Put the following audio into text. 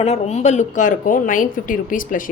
ஆனால் ரொம்ப லுக்காக இருக்கும். 950 rupees plus.